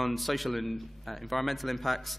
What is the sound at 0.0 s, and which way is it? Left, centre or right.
A man's voice, centre.